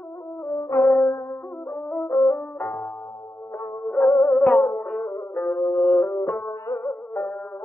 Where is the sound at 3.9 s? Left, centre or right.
Centre.